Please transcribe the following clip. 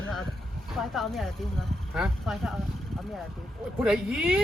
พลอยก็เอาเมียละติมา ฮะ พลอยก็เอาเมียละติ โอ้ยผู้ใดอี